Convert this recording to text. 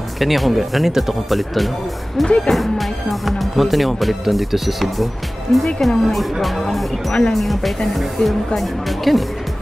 Kani akong ganito to akong palit to, no? Unsay ka ng mic na kanang Mo to ni akong palit doon dito sa Cebu. Unsay ka ng mic ba nga kanang ikuan lang niyo palitan ng film ka niya. Kani.